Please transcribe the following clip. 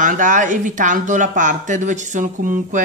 Evitando la parte dove ci sono comunque.